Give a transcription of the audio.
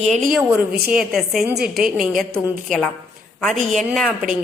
எளிய ஒரு விஷயத்தை செஞ்சுட்டு நீங்கள் தூங்கிக்கலாம். அது என்ன அப்படிங்க.